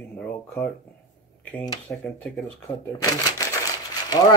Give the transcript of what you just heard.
They're all cut. Kane's second ticket is cut there too. All right.